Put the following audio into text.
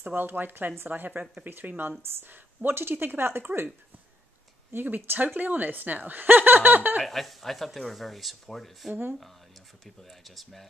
The Worldwide Cleanse that I have every 3 months. What did you think about the group? You can be totally honest now. I thought they were very supportive, for people that I just met.